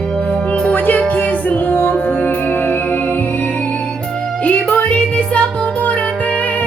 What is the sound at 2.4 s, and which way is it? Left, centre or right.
Music, left.